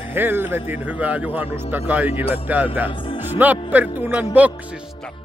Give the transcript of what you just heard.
Helvetin hyvää juhannusta kaikille täältä Snappertunan boksista.